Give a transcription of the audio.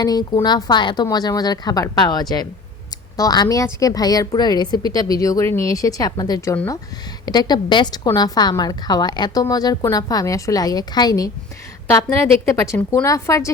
কুনাফা, এত মজার মজার খাবার পাওয়া যায়। তো আমি আজকে ভাইয়ার পুরো রেসিপিটা ভিডিও করে নিয়ে এসেছি আপনাদের জন্য। এটা একটা বেস্ট কুনাফা আমার খাওয়া, এত মজার কুনাফা আমি আসলে আগে খাইনি। তো আপনারা দেখতে পাচ্ছেন কুনাফার যে